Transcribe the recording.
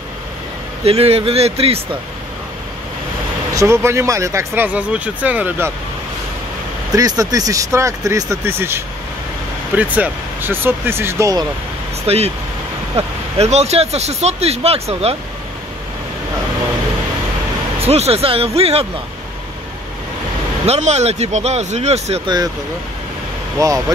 Или, вернее, 300. Чтобы вы понимали, так сразу озвучу цену, ребят. 300 тысяч truck, 300 тысяч прицеп. 600 тысяч долларов стоит. Это получается 600 тысяч баксов, да? Слушай, Саня, выгодно. Нормально, типа, да, живешь себе это, да? Вау.